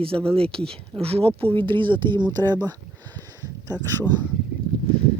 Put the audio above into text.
За великий жопу відрізати йому треба. Так що.